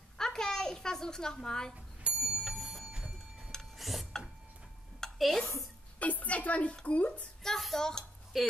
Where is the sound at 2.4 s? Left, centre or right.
Centre.